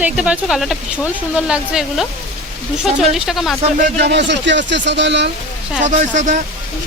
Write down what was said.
দেখতে পাচ্ছ কালারটা ভীষণ সুন্দর লাগছে। এগুলো 240 টাকা মাত্র। সামনে জামাই ষষ্ঠী আসছে, সাদা লাল, সাদাই সাদা।